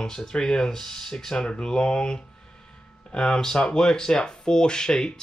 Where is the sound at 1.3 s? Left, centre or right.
Left.